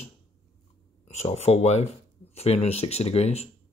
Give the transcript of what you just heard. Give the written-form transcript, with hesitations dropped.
So full wave, 360 degrees.